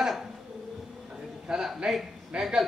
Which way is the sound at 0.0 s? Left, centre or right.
Centre.